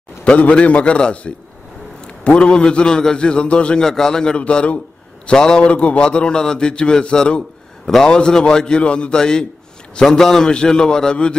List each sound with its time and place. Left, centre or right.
0.2 s a man's voice: left
3.8 s a man's voice: centre
4.4 s a man's voice: left
7.8 s a man's voice: centre